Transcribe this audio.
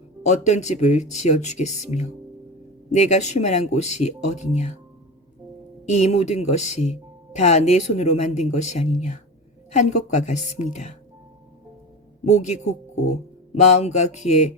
어떤 집을 지어주겠으며 내가 쉴만한 곳이 어디냐. 이 모든 것이 다 내 손으로 만든 것이 아니냐 한 것과 같습니다. 목이 곧고 마음과 귀에